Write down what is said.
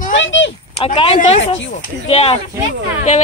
Acá entonces. Ya.